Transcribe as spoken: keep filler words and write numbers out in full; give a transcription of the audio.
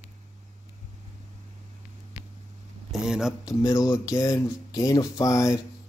And up the middle again, gain of five.